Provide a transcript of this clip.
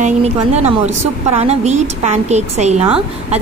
இன்றைக்கி வந்து நம்ம ஒரு சூப்பரான வீட் பேன் கேக் செய்யலாம்.